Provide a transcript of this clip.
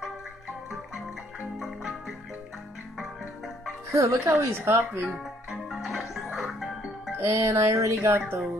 Look how he's hopping. And I already got those.